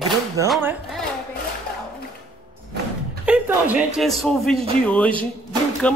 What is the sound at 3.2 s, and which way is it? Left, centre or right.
A man's voice, centre.